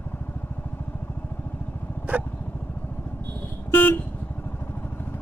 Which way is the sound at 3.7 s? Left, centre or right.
Left.